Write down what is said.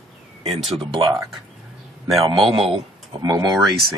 into the block. Now Momo of Momo Racing.